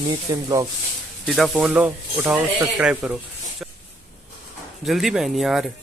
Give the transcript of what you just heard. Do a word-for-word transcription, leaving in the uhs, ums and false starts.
नीत सिंह ब्लॉग, सीधा फोन लो, उठाओ, सब्सक्राइब करो। जल्दी पहन यार।